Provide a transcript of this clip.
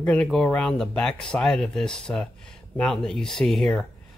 We're going to go around the back side of this mountain that you see here.